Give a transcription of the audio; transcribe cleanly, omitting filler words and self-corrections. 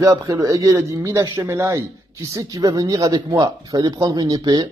Après le Egel, il a dit Mila Shemelai, qui c'est qui va venir avec moi? Il fallait prendre une épée.